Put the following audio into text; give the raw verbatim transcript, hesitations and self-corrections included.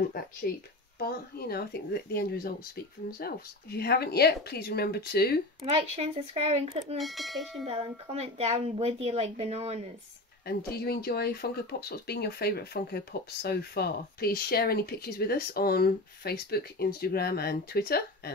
That cheap. But, you know, I think that the end results speak for themselves. If you haven't yet, please remember to like, share and subscribe and click the notification bell and comment down whether you like bananas. And do you enjoy Funko Pops? What's been your favourite Funko Pop so far? Please share any pictures with us on Facebook, Instagram and Twitter. And